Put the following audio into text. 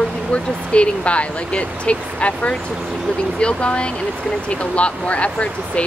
We're just skating by. Like, it takes effort to keep Living Zeal going, and it's going to take a lot more effort to save